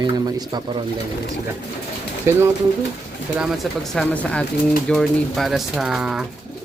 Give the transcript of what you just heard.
Ngayon naman is paparondahin ko sila. So yun mga Pluto, salamat sa pagsama sa ating journey para sa